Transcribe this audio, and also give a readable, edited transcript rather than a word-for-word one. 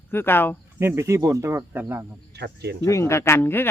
คือเก่า เน้นไปที่บนแต่ว่ากันล่างครับ ชัดเจน วิ่งกับกันคือ